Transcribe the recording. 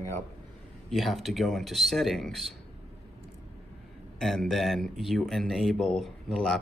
Up, you have to go into settings and then you enable the